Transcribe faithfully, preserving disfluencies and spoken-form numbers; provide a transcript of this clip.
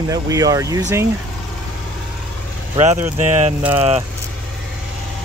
That we are using, rather than uh,